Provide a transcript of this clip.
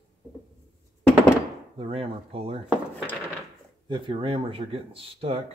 The rammer puller. If your rammers are getting stuck.